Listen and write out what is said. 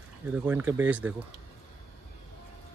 ये देखो इनके बेस देखो।